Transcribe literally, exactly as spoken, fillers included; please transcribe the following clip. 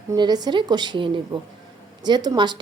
নেড়ে চেড়ে কষিয়ে নেব। যেহেতু মাছটা।